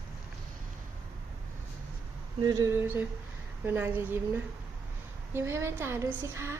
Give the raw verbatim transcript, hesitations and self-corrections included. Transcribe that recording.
ดูดูดูดูดูนางจะยิ้มนะ ยิ้มให้แม่จ๋าดูสิคะ